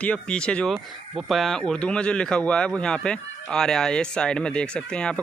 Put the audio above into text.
और पीछे जो वो उर्दू में जो लिखा हुआ है वो यहाँ पे आ रहा है। इस साइड में देख सकते हैं यहाँ पे।